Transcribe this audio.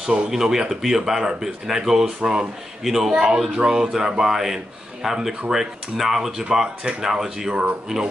So, you know, we have to be about our business. And that goes from, you know, all the drones that I buy and having the correct knowledge about technology or, you know,